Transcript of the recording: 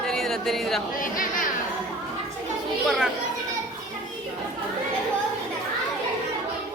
தெரியுதுடா தெரியுதுடா, சூப்பர்ரா.